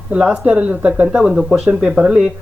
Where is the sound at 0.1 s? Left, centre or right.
Centre.